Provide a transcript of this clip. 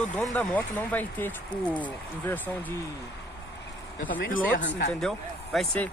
O dono da moto não vai ter, tipo, inversão de Eu também não sei arrancar. pilotos, Entendeu? Vai ser.